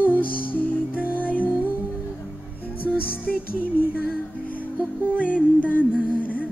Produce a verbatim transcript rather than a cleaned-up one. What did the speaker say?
したよ。そして君が微笑んだなら。